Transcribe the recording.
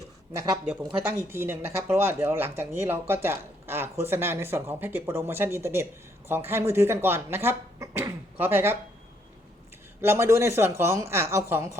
นะครับ เดี๋ยวผมค่อยตั้งอีกทีหนึ่งนะครับ เพราะว่าเดี๋ยวหลังจากนี้เราก็จะโฆษณาในส่วนของแพ็กเกจโปรโมชั่นอินเทอร์เน็ตของค่ายมือถือกันก่อนนะครับ ขออภัยครับ เรามาดูในส่วนของเอาของ